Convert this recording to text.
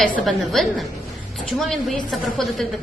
Себе невинним, то чому він боїться приходити до